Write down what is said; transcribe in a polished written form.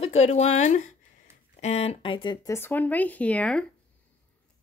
The good one. And I did this one right here.